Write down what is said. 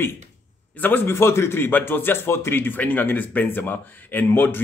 It's supposed to be 4-3-3, but it was just 4-3 defending against Benzema and Modric.